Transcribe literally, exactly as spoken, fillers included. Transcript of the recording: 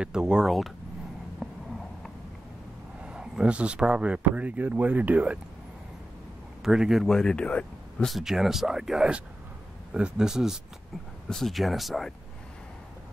The world. This is probably a pretty good way to do it. Pretty good way to do it. This is genocide, guys. This, this is this is genocide.